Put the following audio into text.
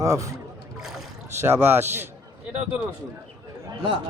সাবাস। এটাও তো রসুন। না।